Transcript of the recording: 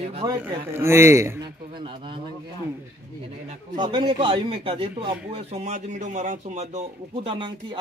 Saben ge ko ayumeka, jehetu abua somaj mido marang somaj do uku danang ki.